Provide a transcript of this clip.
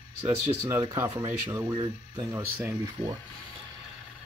So that's just another confirmation of the weird thing I was saying before.